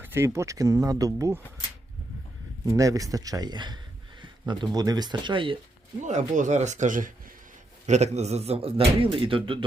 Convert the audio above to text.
Цієї бочки на добу не вистачає. На добу не вистачає. Ну, або зараз, каже, вже так нагріли і до.